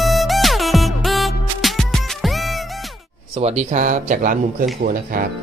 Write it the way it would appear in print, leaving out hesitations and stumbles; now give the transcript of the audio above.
สวัสดีครับ จากร้านมุมเครื่องครัวนะครับ